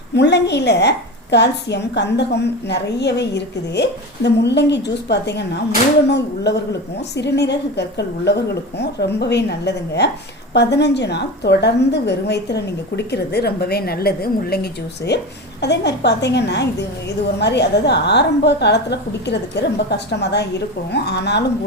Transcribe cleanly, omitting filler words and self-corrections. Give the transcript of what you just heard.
முள்ளங்கியில் calcium, கந்தகம் நிறையவே இருக்குது. இந்த முள்ளங்கி ஜூஸ் பார்த்திங்கன்னா மூல நோய் உள்ளவர்களுக்கும் சிறுநீரக கற்கள் உள்ளவர்களுக்கும் ரொம்பவே நல்லதுங்க. 15 நாள் தொடர்ந்து வெறும் வயிற்றுல நீங்கள் குடிக்கிறது ரொம்பவே நல்லது முள்ளங்கி ஜூஸு. அதே மாதிரி பார்த்தீங்கன்னா இது ஒரு மாதிரி, அதாவது ஆரம்ப காலத்தில் குடிக்கிறதுக்கு ரொம்ப கஷ்டமாக தான் இருக்கும். ஆனாலும்.